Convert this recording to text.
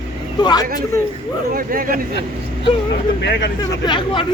তো আনছো। Bag. Bag.